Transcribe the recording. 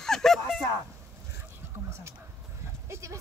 ¿Qué pasa? ¿Cómo salgo?